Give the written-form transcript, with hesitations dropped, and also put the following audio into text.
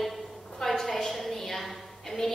Quotation there, and many.